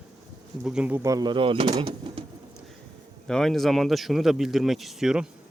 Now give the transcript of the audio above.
Bugün bu balları alıyorum. Ve aynı zamanda şunu da bildirmek istiyorum.